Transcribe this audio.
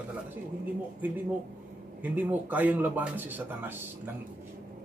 Kasi hindi mo kayang labanan si Satanas ng